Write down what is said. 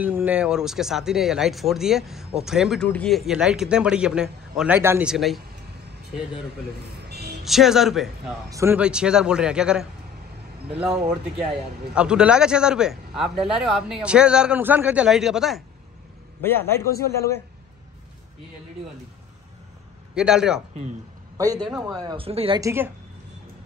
ने और उसके साथी ने ये लाइट फोड़ दी है और फ्रेम भी टूट गई है। ये लाइट कितने में पड़ेगी अपने, और लाइट डालनी इसके नहीं? 6000 रुपये लगेंगे। 6000 रुपये? हाँ। सुनील भाई 6000 बोल रहे हैं, क्या करें? डलाओ और तो क्या है यार। अब तू डलाएगा 6000 रुपये? आप डला रहे हो, आपने 6000 का नुकसान कर दिया लाइट का, पता है भैया। लाइट कौन सी वाली डालोगे? ये LED वाली। ये डाल रहे हो आप? भाई देखना सुनील भाई लाइट ठीक है?